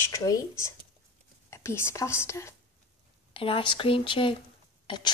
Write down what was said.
Treats, a piece of pasta, an ice cream chew, a